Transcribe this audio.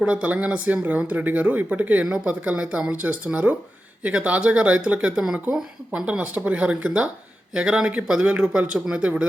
కూడా తెలంగాణ సీఎం రేవంత్ రెడ్డి గారు ఇప్పటికే ఎన్నో పథకాలను అయితే అమలు చేస్తున్నారు. ఇక తాజాగా రైతులకైతే మనకు పంట నష్టపరిహారం కింద ఎకరానికి 10,000 రూపాయల చొప్పున అయితే విడుదల.